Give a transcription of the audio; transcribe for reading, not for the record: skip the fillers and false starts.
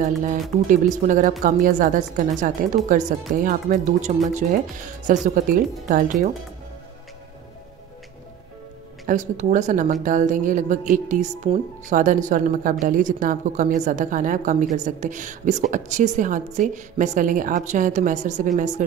डालना है। 2 table spoon अगर आप कम या ज़्यादा करना चाहते हैं तो कर सकते हैं। यहाँ पर मैं 2 चम्मच जो है सरसों का तेल डाल रही हूँ। अब इसमें थोड़ा सा नमक डाल देंगे, लगभग 1 टीस्पून स्वादानुसार नमक आप डालिए, जितना आपको कम या ज़्यादा खाना है आप कम भी कर सकते हैं। अब इसको अच्छे से हाथ से मैश कर लेंगे। आप चाहें तो मैसर से भी मैश कर।